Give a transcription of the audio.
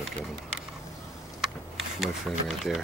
Look at him. My friend right there.